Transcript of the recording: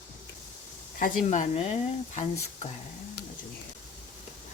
다진 마늘 반 숟갈 넣어주게요.